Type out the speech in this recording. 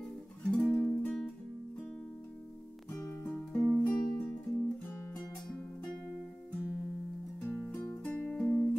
(no speech)